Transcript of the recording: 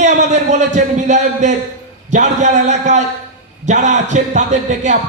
আমাদের বলেছেন বিধায়কদের যার যার এলাকায় যারা আছেন তাদের ডেকে।